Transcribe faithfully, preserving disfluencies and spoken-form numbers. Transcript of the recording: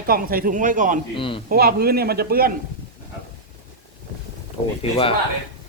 กล่องใส่ถุงไว้ก่อน อืม เพราะว่าพื้นเนี่ยมันจะเปื้อน โอ้ถือว่า